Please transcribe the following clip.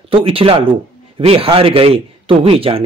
तो इठला लो, वे हार गए तो वे जाने।